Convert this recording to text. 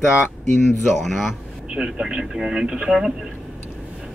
In zona. Certamente, un momento solo.